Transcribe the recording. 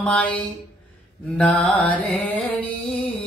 माई नारेणी।